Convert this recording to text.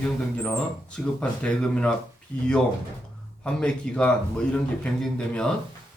변경등기는 지급한 대금이나 비용, 판매 기간 뭐 이런 게 변경되면